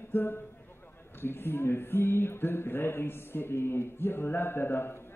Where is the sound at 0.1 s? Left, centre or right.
Left.